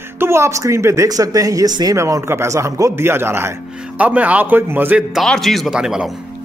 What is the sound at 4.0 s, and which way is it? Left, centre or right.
A man's voice, right.